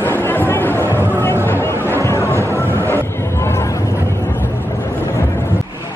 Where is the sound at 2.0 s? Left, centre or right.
Left.